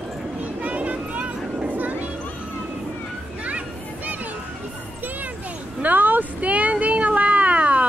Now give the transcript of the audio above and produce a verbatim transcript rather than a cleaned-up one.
He's right up there swimming. Not sitting, he's standing. No standing allowed.